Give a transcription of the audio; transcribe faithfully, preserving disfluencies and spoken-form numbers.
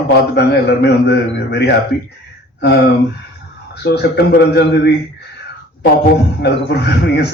பார்த்துட்டாங்க எல்லாருமே வந்து very happy. So September அஞ்சாம் தேதி பார்ப்போம். அதுக்கப்புறம் நீங்கள்.